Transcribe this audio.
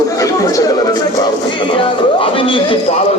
గెలిపించగలరని ప్రార్థన. అవినీతి పాలన.